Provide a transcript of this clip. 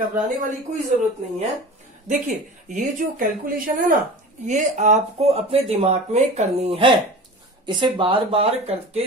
घबराने वाली कोई जरूरत नहीं है। देखिए ये जो कैलकुलेशन है ना, ये आपको अपने दिमाग में करनी है, इसे बार बार करके।